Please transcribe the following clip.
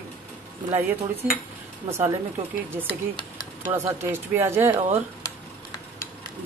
मिलाइए थोड़ी सी मसाले में, क्योंकि जैसे कि थोड़ा सा टेस्ट भी आ जाए और।